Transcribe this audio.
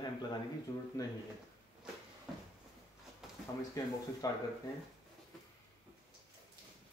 Amp लगाने की ज़रूरत नहीं है। हम इसके अनबॉक्सिंग स्टार्ट करते हैं।